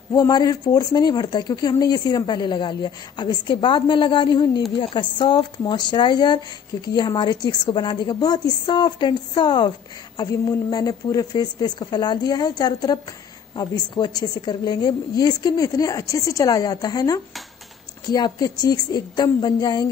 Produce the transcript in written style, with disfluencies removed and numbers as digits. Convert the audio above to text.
वो हमारे पोर्स में नहीं भरता क्योंकि हमने ये सीरम पहले लगा लिया। अब इसके बाद मैं लगा रही हूँ निविया का सॉफ्ट मॉइस्चराइजर, क्योंकि ये हमारे चीक्स को बना देगा बहुत ही soft and soft. अब ये मैंने पूरे फेस पे इसको फैला दिया है चारों तरफ। अब इसको अच्छे से कर लेंगे। ये स्किन में इतने अच्छे से चला जाता है ना कि आपके चीक्स एकदम बन जाएंगे।